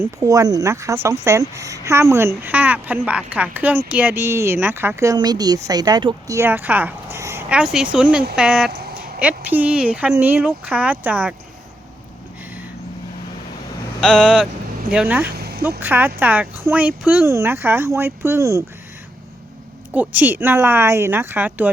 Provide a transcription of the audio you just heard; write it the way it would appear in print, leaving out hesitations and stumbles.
พวนนะคะ 255,000 บาทค่ะ เครื่องเกียร์ดีนะคะ เครื่องไม่ดีใส่ได้ทุกเกียร์ค่ะ L4018 SP คันนี้ลูกค้าจาก เดี๋ยวนะ ลูกค้าจากห้วยพึ่งนะคะ ห้วยพึ่ง กุชินารายณ์นะคะ ตัว